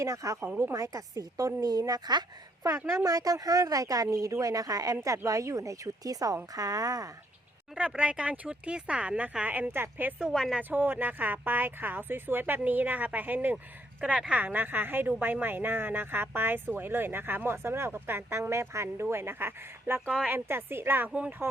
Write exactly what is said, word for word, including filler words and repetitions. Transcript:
นะคะของลูกไม้กัดสีต้นนี้นะคะ ฝากหน้าไม้ทั้ง ห้า รายการนี้ด้วยนะคะ แอมจัดไว้อยู่ในชุดที่ สอง ค่ะ สำหรับรายการชุดที่ สาม นะคะ แอมจัดเพชรสุวรรณโชตินะคะ ป้ายขาวสวยๆแบบนี้นะคะ ไปให้ หนึ่ง กระถางนะคะ ให้ดูใบใหม่หน้านะคะ ป้ายสวยเลยนะคะ เหมาะสำหรับกับการตั้งแม่พันธุ์ด้วยนะคะ แล้วก็แอมจัดศิลาหุ้มทอง